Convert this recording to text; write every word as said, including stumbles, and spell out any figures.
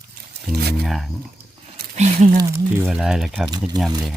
เป็นงาน งาม ที่ว่าไรล่ะครับเฮ็ดยามแลง